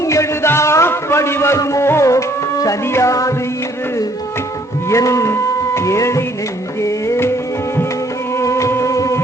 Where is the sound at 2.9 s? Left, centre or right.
Left.